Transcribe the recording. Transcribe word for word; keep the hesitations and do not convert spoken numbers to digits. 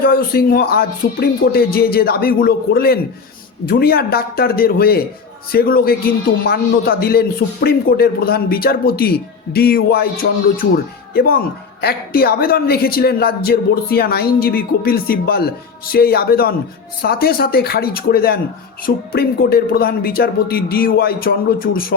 জয়সিংহ আজ সুপ্রিম কোর্টে যে যে দাবিগুলো করলেন জুনিয়র ডাক্তারদের হয়ে, সেগুলোকে কিন্তু মান্যতা দিলেন সুপ্রিম কোর্টের প্রধান বিচারপতি ডি ওয়াই চন্দ্রচূড়। এবং একটি আবেদন রেখেছিলেন রাজ্যের বর্ষিয়ান আইনজীবী কপিল সিব্বল, সেই আবেদন সাথে সাথে খারিজ করে দেন সুপ্রিম কোর্টের প্রধান বিচারপতি ডি ওয়াই চন্দ্রচূড়।